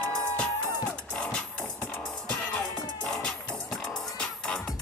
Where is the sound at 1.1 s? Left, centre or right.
Centre.